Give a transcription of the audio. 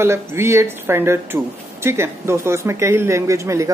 V8 Finder 2, ठीक है दोस्तों, इसमें कई लैंग्वेज में लिखा।